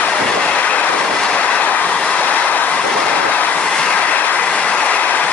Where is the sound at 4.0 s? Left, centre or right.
Left.